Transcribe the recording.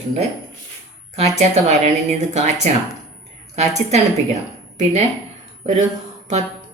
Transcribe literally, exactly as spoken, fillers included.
ഉണ്ട്. കാച്ചാത്ത പാലാണ്. ഇനി ഇത് കാച്ചണം, കാച്ചി തണുപ്പിക്കണം. പിന്നെ ഒരു പത്ത്.